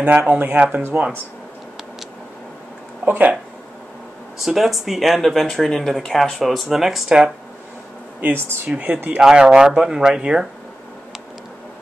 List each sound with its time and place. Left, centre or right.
0.0 s speech: right
3.1 s speech: right
4.4 s speech: centre
8.2 s speech: right
8.6 s speech: centre